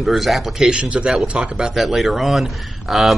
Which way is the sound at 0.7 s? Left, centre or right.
Right.